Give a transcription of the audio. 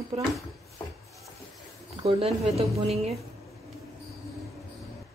पूरा गोल्डन हुए तक भूनेंगे।